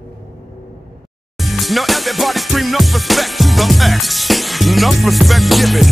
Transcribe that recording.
Now everybody scream enough respect to the X. Enough respect given.